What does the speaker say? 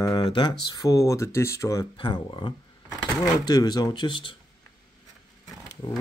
That's for the disk drive power. So what I'll do is I'll just